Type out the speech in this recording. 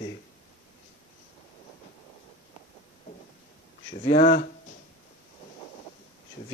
Je viens.